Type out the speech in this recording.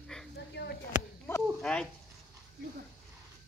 Right.